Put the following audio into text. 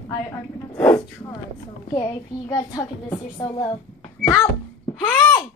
I pronounce it as Chara, so. Here, if you got to talk in this, you're so low. Ow! Hey!